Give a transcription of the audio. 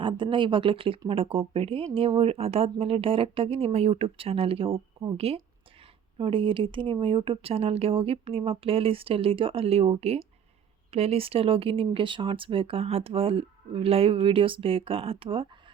ಅದನ್ನು ಇವಾಗಲೇ ಕ್ಲಿಕ್ ಮಾಡೋಕ್ಕೆ ಹೋಗಬೇಡಿ ನೀವು. ಅದಾದಮೇಲೆ ಡೈರೆಕ್ಟಾಗಿ ನಿಮ್ಮ ಯೂಟ್ಯೂಬ್ ಚಾನಲ್ಗೆ ಹೋಗಿ ನೋಡಿ. ಈ ರೀತಿ ನಿಮ್ಮ ಯೂಟ್ಯೂಬ್ ಚಾನಲ್ಗೆ ಹೋಗಿ, ನಿಮ್ಮ ಪ್ಲೇಲಿಸ್ಟ್ ಎಲ್ಲಿದೆಯೋ ಅಲ್ಲಿ ಹೋಗಿ. ಪ್ಲೇಲಿಸ್ಟಲ್ಲಿ ಹೋಗಿ ನಿಮಗೆ ಶಾರ್ಟ್ಸ್ ಬೇಕಾ ಅಥವಾ ಲೈವ್ ವೀಡಿಯೋಸ್ ಬೇಕಾ ಅಥವಾ.